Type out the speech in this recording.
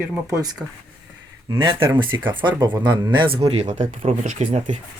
Фірма польська. Не термостійка фарба, вона не згоріла. Так, попробуємо трошки зняти.